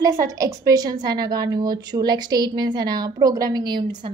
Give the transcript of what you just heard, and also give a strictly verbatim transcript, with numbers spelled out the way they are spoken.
Like such expressions అయినా కానివ్వచ్చు, like statements అయినా, programming units.